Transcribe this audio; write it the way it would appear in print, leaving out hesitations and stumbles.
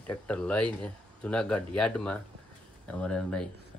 Tractor લઈને જુનાગઢ યાર્ડમાં. અમારે ભાઈ.